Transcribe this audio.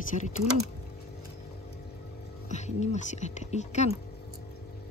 Cari dulu. Ah, ini masih ada ikan.